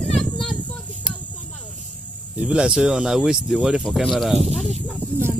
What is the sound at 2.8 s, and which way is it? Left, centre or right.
Speech, centre.